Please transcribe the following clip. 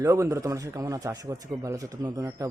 Hello বন্ধুরা, তোমরা সবাই কেমন আছো? আশা করছি খুব ভালো আছো। তো নতুন একটা